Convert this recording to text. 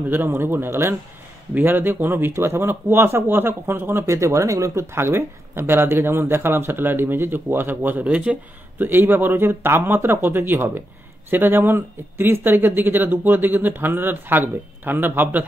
মিজোরাম, মণিপুর, নাগাল্যান্ড, বিহারের দিকে কোনো বৃষ্টিপাত থাকবে না। কুয়াশা কুয়াশা কখনো কখনো পেতে পারেন, এগুলো একটু থাকবে। বেলার দিকে যেমন দেখালাম স্যাটেলাইট ইমেজে যে কুয়াশা কুয়াশা রয়েছে। তো এই ব্যাপার রয়েছে। তাপমাত্রা কত কি হবে সেটা যেমন 30 তারিখের দিকে, যেটা দুপুরের দিকে কিন্তু ঠান্ডাটা থাকবে, ঠান্ডা ভাবটা।